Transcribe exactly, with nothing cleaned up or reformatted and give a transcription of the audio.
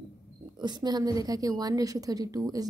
उसमें हमने देखा कि one ratio thirty two is.